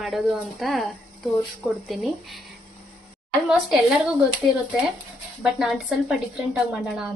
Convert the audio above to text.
ಮಾಡೋದು ಅಂತ ತೋರಿಸ್ಕೊಡ್ತೀನಿ. ಆಲ್ಮೋಸ್ಟ್ ಎಲ್ಲರಿಗೂ ಗೊತ್ತಿರುತ್ತೆ, ಬಟ್ ನಾನು ಸ್ವಲ್ಪ ಡಿಫ್ರೆಂಟಾಗಿ ಮಾಡೋಣ.